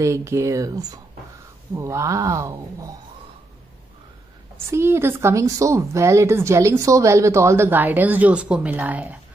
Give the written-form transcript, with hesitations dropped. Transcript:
They give. Wow. See, it is coming so well. It is gelling so well with all the guidance जो उसको मिला है।